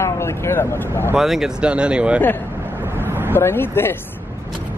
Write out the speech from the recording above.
I don't really care that much about. Well, I think it's done anyway. But I need this.